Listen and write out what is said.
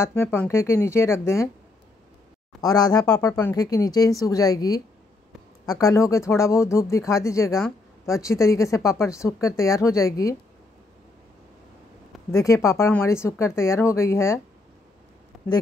रात में पंखे के नीचे रख दें और आधा पापड़ पंखे के नीचे ही सूख जाएगी। और कल होके थोड़ा बहुत धूप दिखा दीजिएगा तो अच्छी तरीके से पापड़ सूख कर तैयार हो जाएगी। देखिए पापड़ हमारी सूख कर तैयार हो गई है।